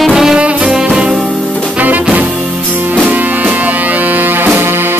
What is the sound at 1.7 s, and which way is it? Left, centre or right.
Music, right.